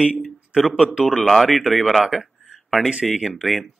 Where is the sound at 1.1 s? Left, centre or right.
Centre.